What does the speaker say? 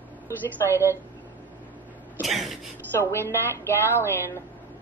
Who's excited? So when that gallon